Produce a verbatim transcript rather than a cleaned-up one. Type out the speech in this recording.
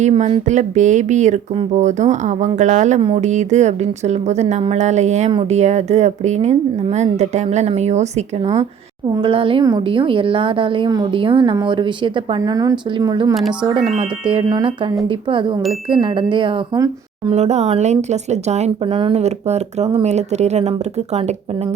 Three மந்தில் baby இருக்கும்போதும் அவங்களால முடியுது அப்படின்னு சொல்லும்போது நம்மளால் ஏன் முடியாது அப்படின்னு நம்ம இந்த டைமில் நம்ம யோசிக்கணும். உங்களாலேயும் முடியும், எல்லாராலேயும் முடியும். நம்ம ஒரு விஷயத்த பண்ணணும்னு சொல்லி முழு மனசோடு நம்ம அதை தேடணுன்னா கண்டிப்பாக அது உங்களுக்கு நடந்தே ஆகும். நம்மளோட ஆன்லைன் கிளாஸில் ஜாயின் பண்ணணும்னு விருப்பம் இருக்கிறவங்க மேலே தெரிகிற நம்பருக்கு காண்டாக்ட் பண்ணுங்கள்.